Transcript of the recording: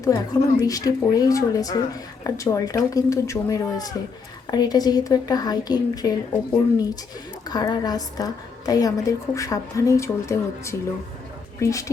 তো এখনও বৃষ্টি পড়েই চলেছে আর জলটাও কিন্তু জমে রয়েছে। আর এটা যেহেতু একটা হাইকিং ট্রেল, ওপর নিচ খাড়া রাস্তা, তাই আমাদের খুব সাবধানেই চলতে হচ্ছিল। বৃষ্টি।